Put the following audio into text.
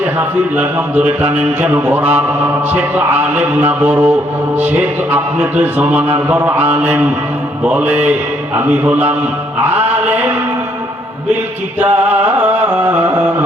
হাফির লাগাম ধরে টানেন কেন ঘোড়ার? সে তো আলেম না বড়, সে তো আপনি তো জমানার বড় আলেম। বলে আমি হলাম আলেম বিল কিতাব।